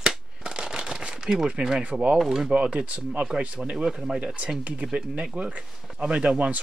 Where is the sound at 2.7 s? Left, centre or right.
Right.